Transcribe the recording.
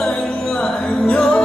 Anh lại nhớ.